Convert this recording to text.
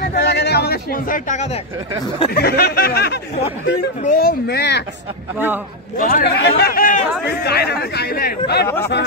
আমাদের স্পন্সরের টাকা দেখ। 14 Pro Max. Thailand.